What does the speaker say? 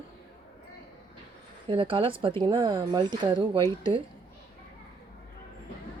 இதில் கலர்ஸ் பார்த்திங்கன்னா multi colour, white.